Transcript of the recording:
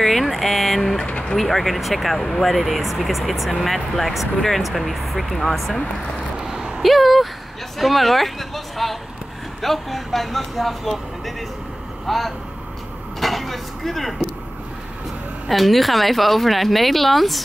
In and we are gonna check out what it is because it's a matte black scooter and it's gonna be freaking awesome. Joehoe! Kom maar hoor. Ik heb net losgehaald. Welkom bij Naslihan Vlog en dit is haar nieuwe scooter. En nu gaan we even over naar het Nederlands.